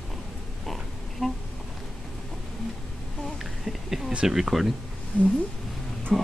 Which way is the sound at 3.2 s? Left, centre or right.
Centre.